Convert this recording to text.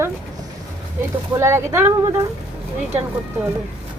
এই তো খোলার আগে দাঁড়া মামা দাঁড়া, রিটার্ন করতে হবে।